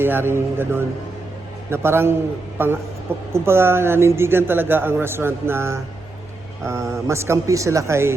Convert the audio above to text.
Nangyayaring ganon na parang kumbaga nanindigan talaga ang restaurant na mas kampi sila kay.